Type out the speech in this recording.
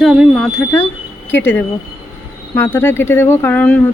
আমি মাথাটা কেটে দেবো, মাথাটা কেটে দেবো, কারণ।